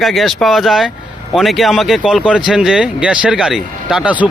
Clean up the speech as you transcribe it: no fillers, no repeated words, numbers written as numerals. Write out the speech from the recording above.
Gas পাওয়া যায়। অনেকে আমাকে কল করেছেন যে গ্যাসের গাড়ি টাটা।